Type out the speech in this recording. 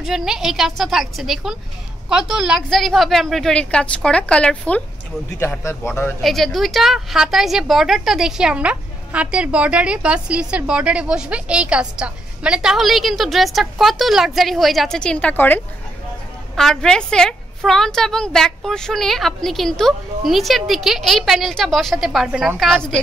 জন্য এই কাজটা থাকছে। দেখুন কত লাক্সারি ভাবে এমব্রয়ডারির কাজ করা, কালারফুল। এবং দুইটা হাতার বর্ডারের জন্য এই যে দুইটা হাতায় যে বর্ডারটা দেখি আমরা, হাতের বর্ডারে বা স্লিভসের বর্ডারে বসবে এই কাজটা, মানে তাহলেই কিন্তু ড্রেসটা কত লাক্সারি হয়ে যাচ্ছে চিন্তা করেন। আর ড্রেসের ফ্রন্ট এবং ব্যাক পোর্শনে আপনি কিন্তু নিচের দিকে এই প্যানেলটা বসাতে পারবেন। আর কাজ।